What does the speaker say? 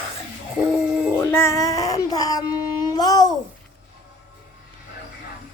คูน้ำทำว่าว